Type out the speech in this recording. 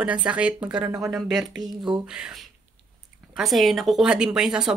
Ng sakit, magkaroon ako ng vertigo. Kasi nakukuha din po yun sa